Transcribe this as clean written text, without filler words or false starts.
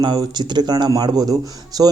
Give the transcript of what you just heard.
ನಾವು ಚಿತ್ರೀಕರಣ ಮಾಡ್ಬೋದು. ಸೊ.